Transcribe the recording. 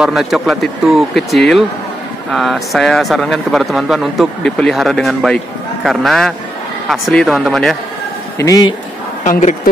Warna coklat itu kecil, saya sarankan kepada teman-teman untuk dipelihara dengan baik karena asli teman-teman ya. Ini anggrek.